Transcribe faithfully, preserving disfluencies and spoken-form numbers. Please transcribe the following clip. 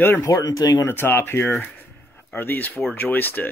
The other important thing on the top here are these four joysticks.